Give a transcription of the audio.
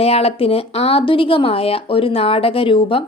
മലയാളത്തിന് ആധുനികമായ ഒരു നാടകരൂപം.